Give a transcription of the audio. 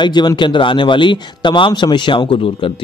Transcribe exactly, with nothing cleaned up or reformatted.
जीवन के अंदर आने वाली तमाम समस्याओं को दूर करती।